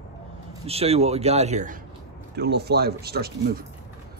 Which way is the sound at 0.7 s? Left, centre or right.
Centre.